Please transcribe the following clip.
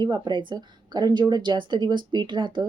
वापरायचं, कारण जेवढं जास्त दिवस पीठ राहतं.